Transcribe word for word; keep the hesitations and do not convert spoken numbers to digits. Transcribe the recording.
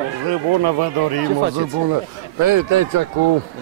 O zi bună vă dorim, o zi bună. Pe uite aici cu